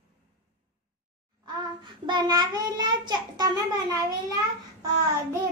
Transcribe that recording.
તમે બનાવેલા.